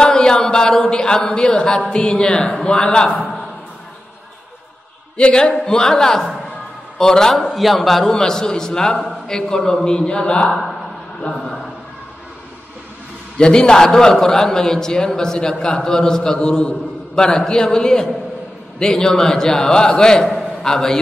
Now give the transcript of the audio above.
Yang baru diambil hatinya, mualaf. Ya kan? Mualaf. Orang yang baru masuk Islam, ekonominya lamah. Jadi, ndak ado Al-Quran mangecekan basidakah tu harus ka guru. Baragiah buliah. Dek nyo maaja awak ko, ah, bayia.